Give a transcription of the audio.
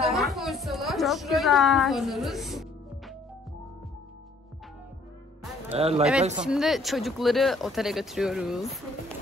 Çok güzel. Evet, şimdi çocukları otele götürüyoruz.